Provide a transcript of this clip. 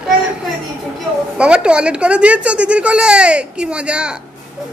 বাবা টয়লেট করে দিয়েছো দিদির কোলে, কি মজা।